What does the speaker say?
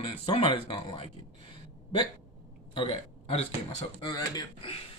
Somebody's gonna like it. But okay, I just gave myself another idea.